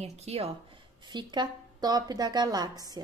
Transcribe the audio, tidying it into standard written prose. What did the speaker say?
Aqui, ó, fica top da galáxia.